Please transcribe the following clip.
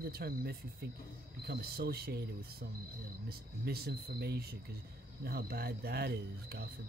The term myth, you think, become associated with some, you know, misinformation, because you know how bad that is. God forbid.